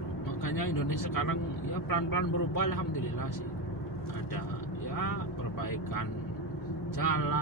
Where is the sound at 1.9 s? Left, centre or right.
Left.